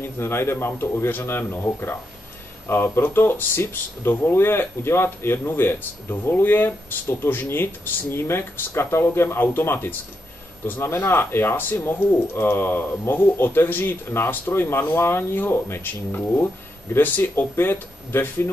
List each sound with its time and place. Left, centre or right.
0.0 s speech: left